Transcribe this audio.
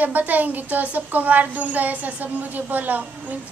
बताएंगी तो सबको मार दूंगा, ऐसा सब मुझे बोला।